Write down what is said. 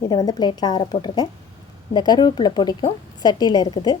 இதை வந்து பிளேட்டில் ஆற போட்டிருக்கேன். இந்த கருவேப்பிலை பொடிக்கும் சட்டியில் இருக்குது.